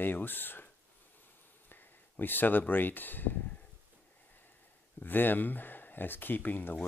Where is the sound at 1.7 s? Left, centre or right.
Left.